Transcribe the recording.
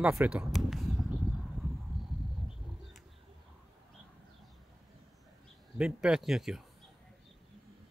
Na frente, ó. Bem pertinho aqui, ó.